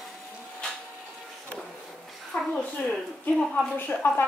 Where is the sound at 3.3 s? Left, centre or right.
Centre.